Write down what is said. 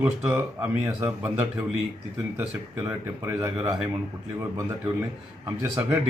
गोष्ट आम्ही असं बंद ठेवली, तिथून इथं शिफ्ट केलं, टेम्पररी जागेवर आहे म्हणून कुठली गोष्ट बंद ठेवली नाही. आमचे सगळे.